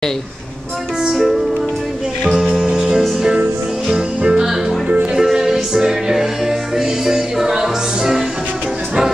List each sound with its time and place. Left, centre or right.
1.0 s music: centre
2.4 s music: right
2.7 s music: centre
4.2 s music: centre